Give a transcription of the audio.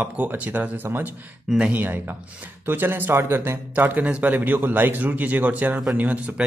आपको अच्छी तरह से समझ नहीं आएगा। तो चलें स्टार्ट करते हैं। स्टार्ट करने से पहले वीडियो को लाइक जरूर कीजिएगा और चैनल पर न्यू है तो सब्सक्राइब।